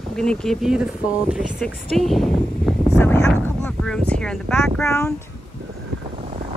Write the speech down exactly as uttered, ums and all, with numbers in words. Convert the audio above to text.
I'm gonna give you the full three sixty. So we have a couple of rooms here in the background.